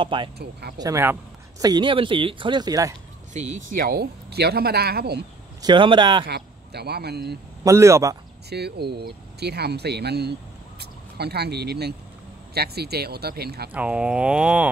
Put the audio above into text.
ไป ถูกครับผม ใช่ไหมครับ สีเนี่ยเป็นสีเขาเรียกสีอะไร สีเขียวเขียวธรรมดาครับผม เขียวธรรมดา ครับ แต่ว่ามัน มันเหลือบอะ ชื่ออู่ที่ทำสีมันค่อนข้างดีนิดนึงแจ็ค CJ Auto Paint ครับ อ๋อ